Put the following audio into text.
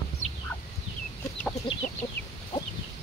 (no speech)